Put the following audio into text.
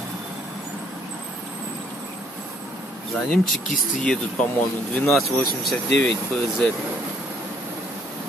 За ним чекисты едут, по-моему, 1289 ПЗ.